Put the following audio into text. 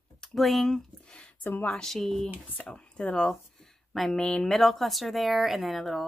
bling, some washi. So the little, my main middle cluster there, and then a little